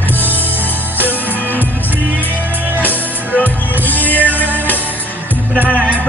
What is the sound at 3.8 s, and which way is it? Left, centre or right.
Music, left.